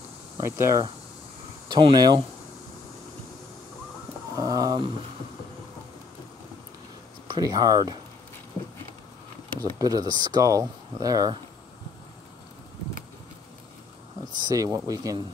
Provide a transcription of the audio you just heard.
Right there. Toenail. It's pretty hard. There's a bit of the skull there. Let's see what we can.